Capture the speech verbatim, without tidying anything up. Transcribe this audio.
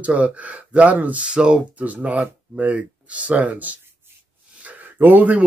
That in itself does not make sense. The only thing